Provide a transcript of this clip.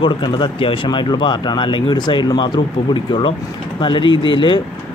കൊടുക്കേണ്ടത് അത്യാവശ്യമായിട്ടുള്ള പാർട്ടാണ്. അല്ലെങ്കിൽ ഒരു സൈഡിൽ മാത്രം ഉപ്പ് പിടിക്കുള്ളൂ. നല്ല രീതിയിൽ.